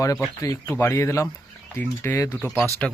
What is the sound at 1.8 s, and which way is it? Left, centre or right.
Speech, left.